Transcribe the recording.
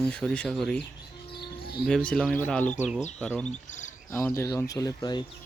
আমি সরিষা করি। ভেবেছিলাম এবার আলু করব, কারণ আমাদের অঞ্চলে প্রায়।